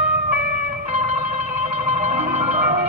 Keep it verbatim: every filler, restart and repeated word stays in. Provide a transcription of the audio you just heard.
(no speech)